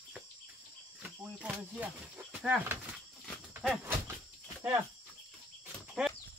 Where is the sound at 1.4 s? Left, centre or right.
Centre.